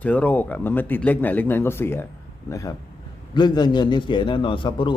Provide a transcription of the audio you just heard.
ชื้อโรคอ่ะมันไม่ติดเลขไหนเลขนั้นก็เสียนะครับ เรื่องการเงินนี่เสียแน่นอนทรัพย์รั่ว